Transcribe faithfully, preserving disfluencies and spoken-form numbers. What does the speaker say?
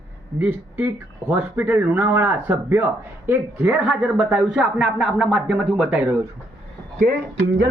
District hospital Lunawada સભ્ય એ ગેરહાજર બતાવ્યું છે. આપને આપના આપના માધ્યમથી હું બતાવી રહ્યો છું કે કિંજલ.